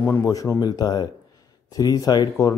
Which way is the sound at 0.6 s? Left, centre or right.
Left.